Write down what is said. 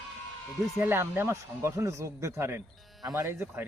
এটাই ছেলে আপনি আমার সংগঠনে যোগ দিতে পারেন। আমার এই যে খয়রা।